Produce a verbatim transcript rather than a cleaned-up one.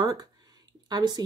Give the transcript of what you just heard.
Obviously,